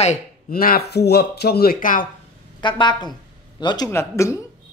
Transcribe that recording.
Này là phù hợp cho người cao. Các bác nói chung là đứng.